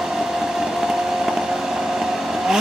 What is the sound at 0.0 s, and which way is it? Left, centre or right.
Vehicle, centre.